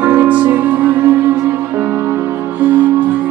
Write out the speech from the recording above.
Too.